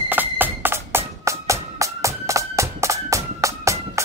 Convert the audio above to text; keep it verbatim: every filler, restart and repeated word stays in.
(no speech)